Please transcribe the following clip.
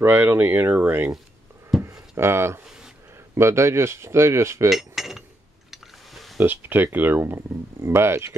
Right on the inner ring. But they just fit this particular batch.